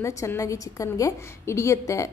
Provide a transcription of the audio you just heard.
ಚೆನ್ನಾಗಿ ಚಿಕನ್ಗೆ ಹಿಡಿಯುತ್ತೆ.